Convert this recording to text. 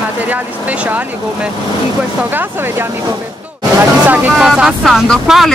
Materiali speciali come in questo caso vediamo i copertoni, ma chissà che cosa passando qua.